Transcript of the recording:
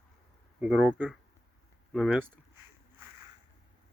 Дроппер на место.